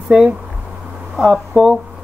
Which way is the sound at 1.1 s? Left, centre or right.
Centre.